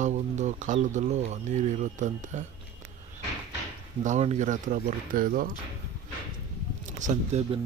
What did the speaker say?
ಒಂದು ಕಾಲದಲ್ಲೂ ನೀರು ಇರುತ್ತಂತೆ. ದಾವಣಗೆರೆ ಹತ್ರ ಬರುತ್ತೆ ಇದು ಸಂತೆಬೆನ್ನೂರು.